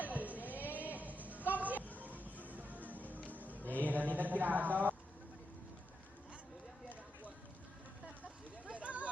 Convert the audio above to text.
นี่กองเชียร์ นี่ตอนนี้นักกีฬาก็